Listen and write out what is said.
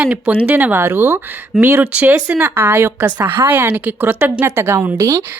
పొందిన వారు మీరు చేసిన ఆ యొక్క సహాయానికి కృతజ్ఞతగా ఉండి